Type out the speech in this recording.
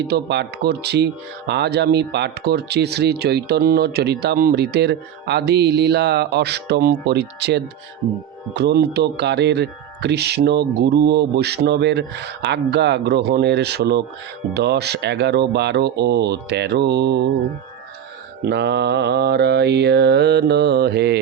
পাঠ করছি। আজ আমি পাঠ করছি শ্রী চৈতন্য চরিতামৃতের আদি লীলা অষ্টম পরিচ্ছেদ, গ্রন্থকারের কৃষ্ণ গুরু ও বৈষ্ণবের আজ্ঞা গ্রহণের শ্লোক 10, 11, 12 ও 13। নারায়ণ হে।